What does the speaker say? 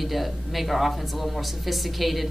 To make our offense a little more sophisticated.